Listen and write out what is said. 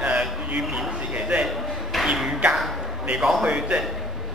粵語片時期，即係嚴格嚟講，去即係。